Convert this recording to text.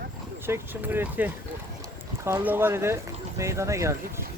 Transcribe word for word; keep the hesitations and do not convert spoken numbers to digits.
Çek Cumhuriyeti Karlovari'de meydana geldik.